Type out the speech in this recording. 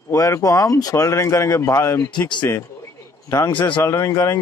Wire को हम soldering करेंगे ठीक से, ढंग से सोल्डरिंग करेंगे।